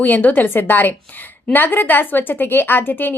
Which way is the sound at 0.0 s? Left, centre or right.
Left.